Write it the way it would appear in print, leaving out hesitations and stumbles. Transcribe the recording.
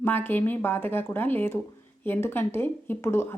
మాకేమీ బాధగా కూడా లేదు. ఎందుకంటే ఇప్పుడు.